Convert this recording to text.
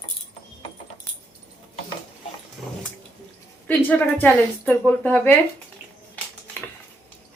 300 টাকা চ্যালেঞ্জ, তোর বলতে হবে।